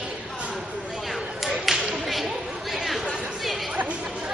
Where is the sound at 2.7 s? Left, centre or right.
Centre.